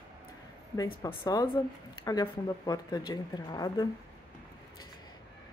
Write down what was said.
Bem espaçosa. Ali ao fundo a porta de entrada.